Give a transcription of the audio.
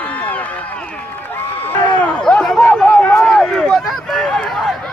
Let's go, all right.